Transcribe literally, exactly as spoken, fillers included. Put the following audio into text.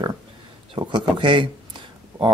So we'll click OK.